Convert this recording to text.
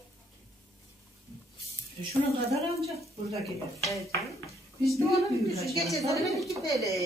Şunun kadar ancak buradakiler. Evet. Biz büyük büyük Düşün. Geçen sene ben 2 TL.